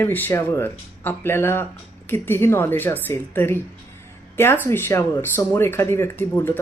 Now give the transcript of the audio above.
विषयावर आपल्याला कितीही नॉलेज असेल तरी त्याच विषयावर समोर एखादी व्यक्ती बोलत.